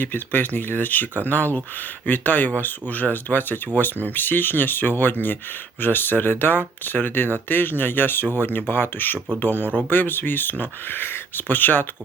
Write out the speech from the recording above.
Підписники, глядачі каналу. Вітаю вас уже з 28 січня. Сьогодні вже середа, середина тижня. Я сьогодні багато що по дому робив, звісно. Спочатку